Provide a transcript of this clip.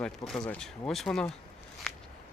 Показати. Ось вона.